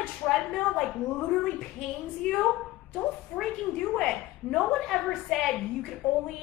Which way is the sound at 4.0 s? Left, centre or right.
Centre.